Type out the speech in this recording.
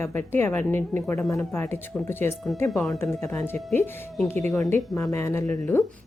కాబట్టి అవన్నింటిని కూడా మనం పాటించుకుంటూ చేసుకుంటే బాగుంటుంది కదా అని చెప్పి. ఇంక ఇదిగోండి మా మేనల్లుళ్ళు.